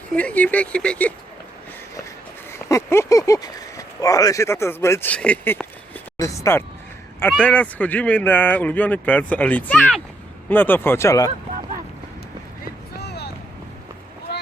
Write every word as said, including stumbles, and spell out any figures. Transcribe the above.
Biegnij, biegnij, biegnij. O, ale się tata zmęczy. Start. A teraz wchodzimy na ulubiony plac Alicji. No to wchodź, Ala.